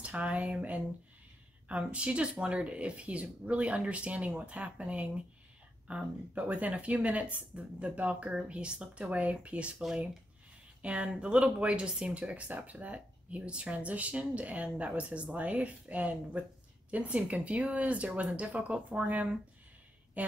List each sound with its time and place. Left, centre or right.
0.0 s a woman's voice: right